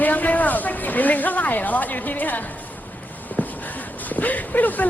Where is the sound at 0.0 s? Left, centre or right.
Left.